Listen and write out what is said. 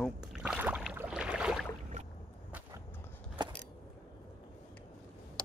Nope.